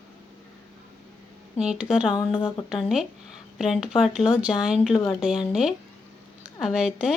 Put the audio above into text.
నీట్గా రౌండ్గా కుట్టండి. ఫ్రంట్ పార్ట్లో జాయింట్లు పడ్డాయండి, అవి అయితే.